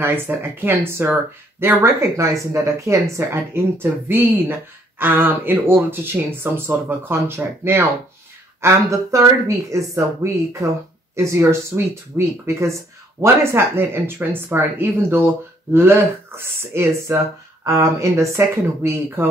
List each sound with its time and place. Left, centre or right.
0.0 s speech: right